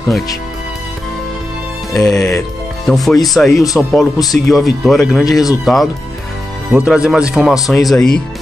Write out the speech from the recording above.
Então foi isso aí, o São Paulo conseguiu a vitória, grande resultado. Vou trazer mais informações aí.